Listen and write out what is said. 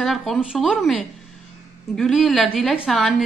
Şeyler konuşulur mu? Gülüyorlar, diyorlar ki sen anne.